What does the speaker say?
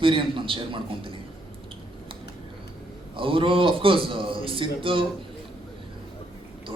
Experience ನಾನು share ಮಾಡ್ಕೊತೀನಿ. ಅವರು ಅಫ್ಕೋರ್ಸ್ ಸಿದ್ದು.